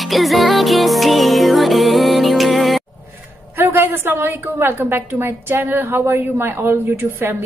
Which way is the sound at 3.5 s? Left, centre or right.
Right.